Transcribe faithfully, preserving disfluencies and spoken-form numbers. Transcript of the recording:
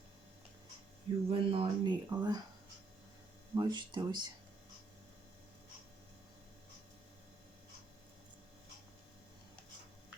Ювенальний, але бачите, ось.